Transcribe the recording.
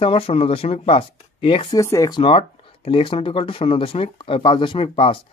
আমার 0.5, এক্স হচ্ছে x not, তাহলে x not equal to 0.5.5।